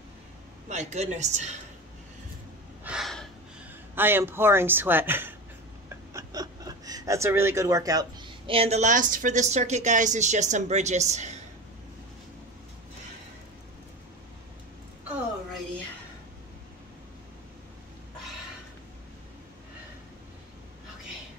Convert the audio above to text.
My goodness. I am pouring sweat. That's a really good workout. And the last for this circuit, guys, is just some bridges. Alrighty. Okay.